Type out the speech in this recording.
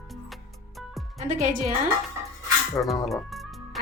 ఎంత కేజీ? 200.